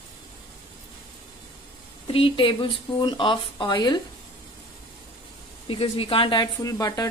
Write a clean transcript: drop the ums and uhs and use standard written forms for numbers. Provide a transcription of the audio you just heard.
3 tablespoons of oil, because we can't add full butter